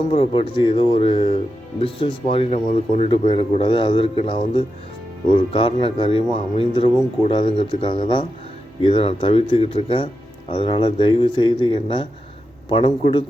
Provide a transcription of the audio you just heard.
விளம்பரப்படுத்தி ஏதோ ஒரு பிஸ்னஸ் மாதிரி நம்ம வந்து கொண்டுட்டு போயிடக்கூடாது. அதற்கு நான் வந்து ஒரு காரண காரியமாக அமைந்திடவும் கூடாதுங்கிறதுக்காக தான் இதை நான் தவிர்த்துக்கிட்டு இருக்கேன். அதனால் தயவு செய்து என்ன பணம் கொடுத்து.